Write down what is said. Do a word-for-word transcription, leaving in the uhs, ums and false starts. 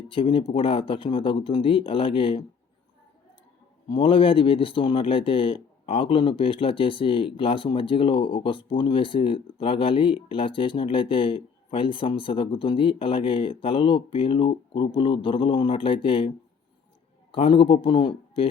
చెవి నొప్పి కూడా తక్షణమే తగ్గుతుంది. అలాగే మూలవ్యాధి వేధిస్తూ ఉన్నట్లయితే ఆకులను పేస్ట్లా చేసి గ్లాసు మజ్జిగలో ఒక స్పూన్ వేసి త్రాగాలి. ఇలా చేసినట్లయితే పైల్స్ సమస్య తగ్గుతుంది. అలాగే తలలో పేలు, కురుపులు, దురదలు ఉన్నట్లయితే కానుగ పప్పును పేస్ట్.